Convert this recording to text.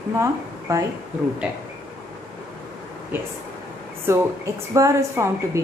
Sigma by root n. Yes. So x bar is found to be